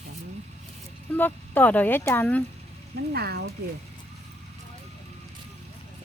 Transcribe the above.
มันบ่ตอดดอกยายจัน มันหนาวสิ